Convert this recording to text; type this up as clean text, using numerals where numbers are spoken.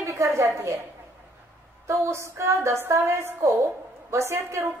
बिखर जाती है, तो उसका दस्तावेज को वसीयत के रूप।